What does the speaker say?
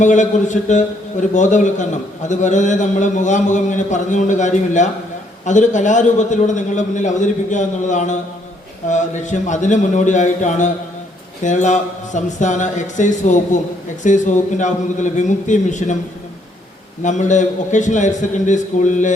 കുറിച്ചിട്ട് ഒരു ബോധവൽക്കരണം, അത് വെറുതെ നമ്മൾ മുഖാമുഖം ഇങ്ങനെ പറഞ്ഞുകൊണ്ട് കാര്യമില്ല. അതൊരു കലാരൂപത്തിലൂടെ നിങ്ങളുടെ മുന്നിൽ അവതരിപ്പിക്കുക എന്നുള്ളതാണ് ലക്ഷ്യം. അതിന് മുന്നോടിയായിട്ടാണ് കേരള സംസ്ഥാന എക്സൈസ് വകുപ്പും എക്സൈസ് വകുപ്പിന്റെ ആഭിമുഖ്യത്തിൽ വിമുക്തി മിഷനും നമ്മളുടെ vocational higher secondary സ്കൂളിലെ.